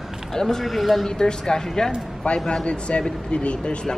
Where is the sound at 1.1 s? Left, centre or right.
Centre.